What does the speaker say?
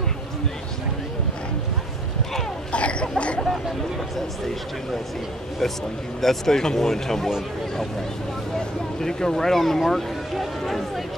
Is that stage two? I see. That's stage one tumbling. Okay. Did it go right on the mark?